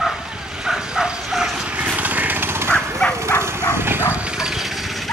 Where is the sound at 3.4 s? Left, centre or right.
Right.